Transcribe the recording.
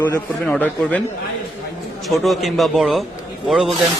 যোগাযোগ করবেন, অর্ডার করবেন, ছোট কিংবা বড়। বড় বলতে আমি।